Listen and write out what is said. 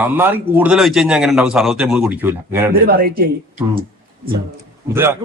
നന്നാറി കൂടുതൽ വെച്ച് കഴിഞ്ഞാൽ അങ്ങനെ ഉണ്ടാവും, സർബത്ത് നമ്മൾ കുടിക്കൂല. അങ്ങനെ വെറൈറ്റി ആയി.